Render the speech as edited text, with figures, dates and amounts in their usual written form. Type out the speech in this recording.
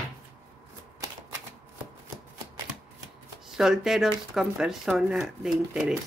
Solteros con persona de interés.